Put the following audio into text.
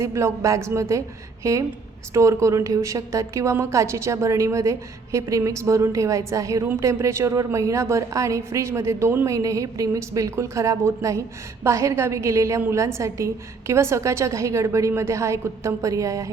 Block बॅग्समध्ये हे store करून ठेवू शकतात किंवा मग काचेच्या बरणीमध्ये हे प्रीमिक्स भरून ठेवायचं आहे. रूम टेम्परेचरवर महिनाभर आणि फ्रीजमध्ये 2 महिने हे प्रीमिक्स बिलकुल खराब होत नाही. बाहेरगावी गेलेल्या मुलांसाठी किंवा सकाळच्या घाई गडबडीमध्ये हा एक उत्तम पर्याय आहे.